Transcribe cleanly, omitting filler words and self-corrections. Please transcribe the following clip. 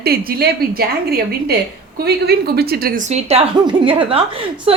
ஜிலேபி, ஜாங்கிரி அப்படின்ட்டு குவி குவின்னு குவிச்சிட்டு இருக்கு ஸ்வீட்டாக அப்படிங்கிறதான். ஸோ